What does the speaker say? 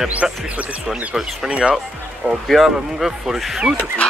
A battery for this one because it's running out. او بیا به موږ فوټوشوټ وکړو.